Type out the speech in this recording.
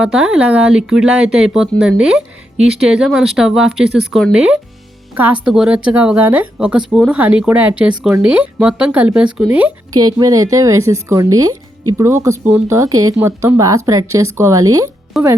తర్వాత ఇలాగా లిక్విడ్ లా అయితే అయిపోతుందండి. ఈ స్టేజ్లో మనం స్టవ్ ఆఫ్ చేసేసుకోండి. కాస్త గోరువెచ్చగా అవగానే ఒక స్పూన్ హనీ కూడా యాడ్ చేసుకోండి. మొత్తం కలిపేసుకుని కేక్ మీద అయితే వేసేసుకోండి. ఇప్పుడు ఒక స్పూన్తో కేక్ మొత్తం బాగా స్ప్రెడ్ చేసుకోవాలి.